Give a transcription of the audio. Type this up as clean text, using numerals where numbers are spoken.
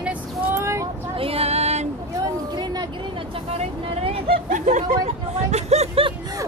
Tennis court. Ayan. Yun, green na green at saka red na red. Saka white na white at yellow.